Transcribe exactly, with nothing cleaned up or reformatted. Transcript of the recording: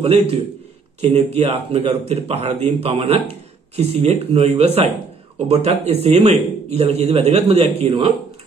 කළ යුතුය. කෙනෙකුගේ ආත්මගරුත්වයට පහර දීම පමණක් කිසිවෙක් නොයිවසයි. ඔබටත් එසේමය. ඊළඟ ඡේදයේ වැදගත්ම දෙයක් කියනවා.